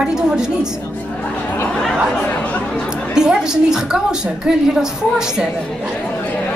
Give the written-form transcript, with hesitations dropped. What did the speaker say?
Maar die doen we dus niet. Die hebben ze niet gekozen. Kun je je dat voorstellen?